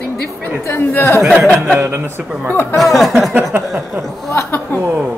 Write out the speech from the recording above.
Different than the Better than the supermarket. Wow. Whoa.